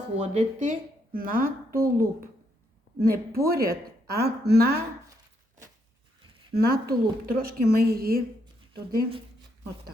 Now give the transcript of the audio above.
Ходити на тулуб. Не поряд, а на тулуб. Трошки ми її туди отак.